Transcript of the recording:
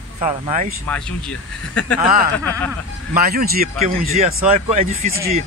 Fala, mais? Mais de um dia. Ah, mais de um dia, porque um dia só é difícil de ir.